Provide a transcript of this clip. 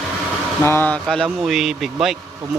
Na kala mo eh, big bike.